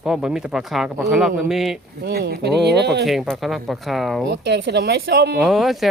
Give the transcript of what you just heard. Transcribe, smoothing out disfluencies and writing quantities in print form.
เพราะมันมีแต่ปลาขาวกับปลาขาวลักนะแม่ โอ้ ปลาเข็ง ปลาขาวลัก ปลาขาว มาแกงใส่หน่อไม้ส้ม โอ้ แซ่